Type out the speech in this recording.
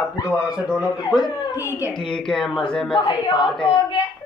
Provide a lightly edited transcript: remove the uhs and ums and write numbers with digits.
आपकी दुआओं से दोनों बिल्कुल ठीक है, ठीक है, मजे में फिट फाट है।